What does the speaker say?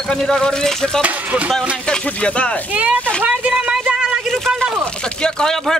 कनी रगड़ लै छै तब छुटतै, ओनाहिते छुटि जेतै। ए त भरि दिन हम जहाँ लागि रुकल रहो। त के कहै भरि।